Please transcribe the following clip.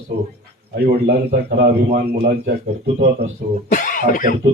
असतो. आई वडिलांचा खरा अभिमान मुलांच्या कर्तृत्वात असतो. हा कर्तृत्व.